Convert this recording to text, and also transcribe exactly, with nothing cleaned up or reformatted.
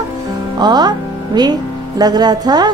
और वे लग रहा था।